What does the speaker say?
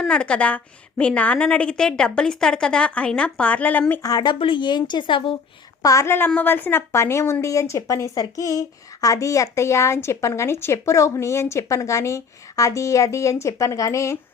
ఉన్నాడు కదా, మీ నాన్నని అడిగితే డబ్బులు ఇస్తాడు కదా, అయినా పార్లలమ్మి ఆ డబ్బులు ఏం చేసావు, పార్లలు అమ్మవలసిన పనే ఉంది అని చెప్పనేసరికి అది అత్తయ్య అని చెప్పాను కానీ, చెప్పు రోహిణి అని చెప్పాను కానీ, అది అది అని చెప్పాను కానీ.